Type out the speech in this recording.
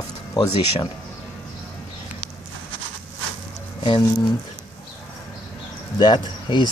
Position. And that is